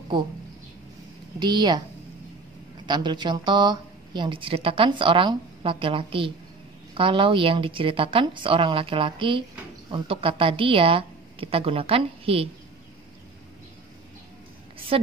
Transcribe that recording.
Dia. Kita ambil contoh yang diceritakan seorang laki-laki. Kalau yang diceritakan seorang laki-laki, untuk kata dia kita gunakan he.